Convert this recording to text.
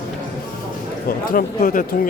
트럼프 대통령.